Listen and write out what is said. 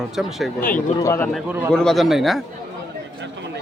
হচ্ছে আমরা সেই গরুগুলো গরুর বাজার নাই, গরুর বাজার নেই না?